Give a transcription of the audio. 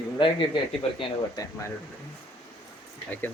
ഇവിടെ കെട്ടിപ്പറിക്കാണ് പോട്ടെ മാരോട്.